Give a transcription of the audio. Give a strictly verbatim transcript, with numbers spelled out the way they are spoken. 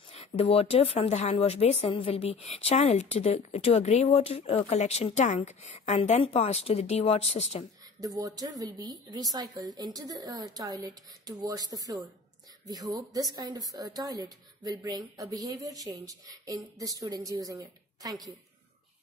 The water from the hand wash basin will be channeled to the to a grey water uh, collection tank and then passed to the DEWATS system. The water will be recycled into the uh, toilet to wash the floor. We hope this kind of uh, toilet will bring a behavior change in the students using it. Thank you.